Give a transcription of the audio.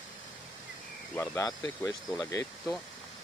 Guardate questo laghetto.